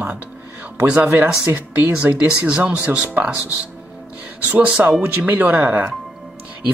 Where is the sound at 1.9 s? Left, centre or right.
Right.